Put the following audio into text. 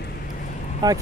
Aqui.